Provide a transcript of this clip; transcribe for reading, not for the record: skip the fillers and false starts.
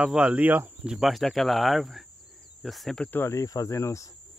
Tava ali, ó, debaixo daquela árvore. Eu sempre tô ali fazendo uns.